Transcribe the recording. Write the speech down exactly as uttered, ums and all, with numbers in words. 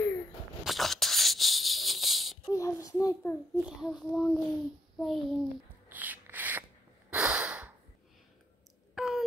We have a sniper. We have long range. Oh.